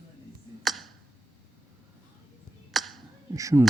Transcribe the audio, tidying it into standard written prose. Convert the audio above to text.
Şunu.